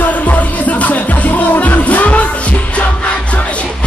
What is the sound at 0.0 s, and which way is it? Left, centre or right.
Music, left.